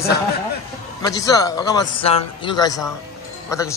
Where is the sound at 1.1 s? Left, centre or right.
Centre.